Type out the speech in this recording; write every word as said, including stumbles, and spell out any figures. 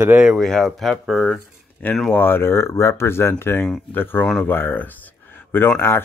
Today we have pepper in water representing the coronavirus. We don't actually